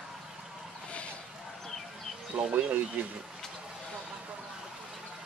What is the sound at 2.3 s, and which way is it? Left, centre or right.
Speech, right.